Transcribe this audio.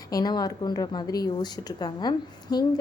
என்னவாக இருக்குன்ற மாதிரி யோசிச்சுட்ருக்காங்க. இங்கே.